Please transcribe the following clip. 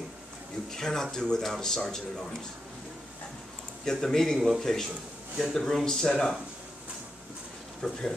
You cannot do without a sergeant at arms. Get the meeting location. Get the room set up. Prepare.